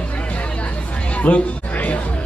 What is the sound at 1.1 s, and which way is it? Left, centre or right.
Music, left.